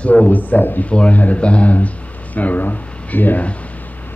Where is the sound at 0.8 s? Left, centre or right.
Left.